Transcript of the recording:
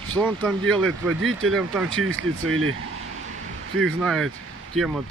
Что он там делает, водителем там числится или фиг знает, кем он.